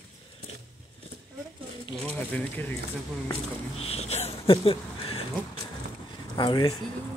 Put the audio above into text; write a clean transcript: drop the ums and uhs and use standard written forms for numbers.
Vamos a tener que regresar por el mismo camino. ¿No? A ver.